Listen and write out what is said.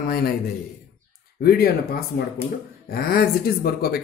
ರಾಮಾಯಣ ಇದೆ. ವಿಡಿಯೋನ ಪಾಸ್ ಮಾಡಿಕೊಂಡು as it is ಬರ್ಕೋಬೇಕು.